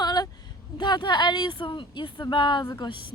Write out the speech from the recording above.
Ale tata Eli jest bardzo głośny.